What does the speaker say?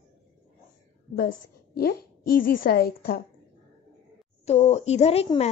बस ये इजी सा एक था। तो इधर एक।